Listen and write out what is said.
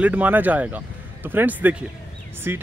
माना जाएगा। तो फ्रेंड्स देखिए,